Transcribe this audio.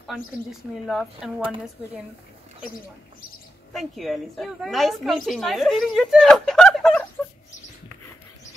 Unconditionally love and oneness within everyone. Thank you, Elisa. You're very welcome. Nice meeting you. Nice meeting you too.